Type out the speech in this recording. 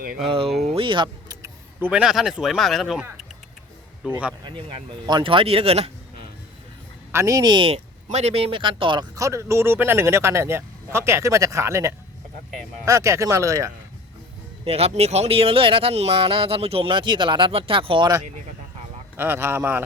เออครับ ดูใบหน้าท่านเนี่ยสวยมากเลยท่านผู้ชม ดูครับ อันนี้งานมือ อ่อนช้อยดีเหลือเกินนะ อันนี้นี่ไม่ได้มีการต่อหรอกเขาดูเป็นอันหนึ่งอันเดียวกันเนี่ยเขาแกะขึ้นมาจากฐานเลยเนี่ย เขาแกะมา แกะขึ้นมาเลยอ่ะเนี่ยครับมีของดีมาเรื่อยนะท่านมานะท่านผู้ชมนะที่ตลาดนัดวัดท่าคอนะ นี่ก็ทารัก ทามานะ